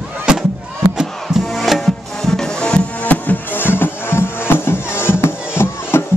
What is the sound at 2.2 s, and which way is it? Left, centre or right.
Music, centre.